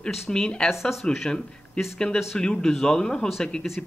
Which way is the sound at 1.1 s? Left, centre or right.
Centre.